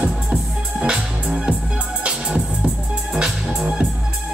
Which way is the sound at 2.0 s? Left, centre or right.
Right.